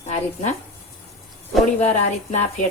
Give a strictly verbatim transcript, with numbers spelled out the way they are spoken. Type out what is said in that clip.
આ રીતના થોડી વાર આ રીતના ફેટ.